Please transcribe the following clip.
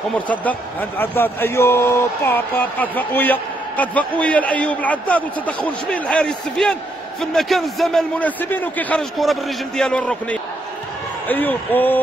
ومرتده عند العضاد أيوب، بابا قذفه قوية، قذفه قوية لايوب العضاد، وتدخل جميل الحارس سفيان في المكان الزمان المناسبين، وكيخرج كره بالرجل ديالو الركنيه. أيوب.